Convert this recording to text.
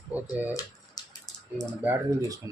పోతే ఇవన్నీ బ్యాటరీలు తీసుకున్నాను.